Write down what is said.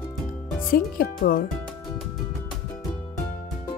Singapore.